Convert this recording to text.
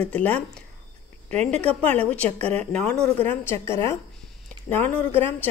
2 cup அளவு சர்க்கரை, 400 gram சர்க்கரை, 400 கிராம்.